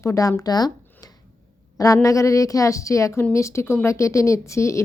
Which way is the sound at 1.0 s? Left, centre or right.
Left.